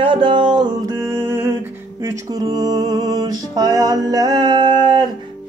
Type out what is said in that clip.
Daldık, üç kuruş hayaller.